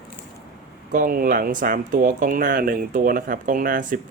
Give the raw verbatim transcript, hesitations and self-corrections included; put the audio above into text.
กล้องหลัง สาม ตัวกล้องหน้า หนึ่ง ตัวนะครับ กล้องหน้า